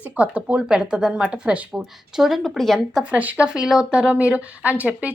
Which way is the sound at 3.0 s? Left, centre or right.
Right.